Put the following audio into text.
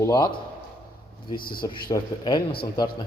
Булат 244 L на стандартних.